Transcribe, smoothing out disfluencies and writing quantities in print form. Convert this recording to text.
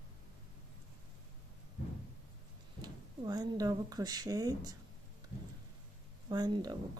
1 double crochet, 1 double.